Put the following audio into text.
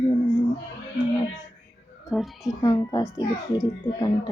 ધરતી કંકાસથી બધી રીતે કંટાળી.